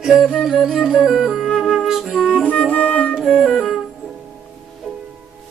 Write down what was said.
Heaven only knows where you are now.